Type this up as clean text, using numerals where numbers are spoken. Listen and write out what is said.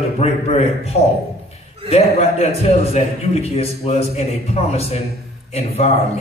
To break bread Paul. That right there tells us that Eutychus was in a promising environment.